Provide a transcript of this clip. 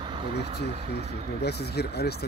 Richtig, richtig. Und das ist hier alles.